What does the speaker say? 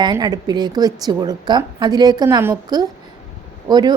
Pan അടുപ്പിലേക്ക് വെച്ച് കൊടുക്കാം. അതിലേക്ക് നമുക്ക് ഒരു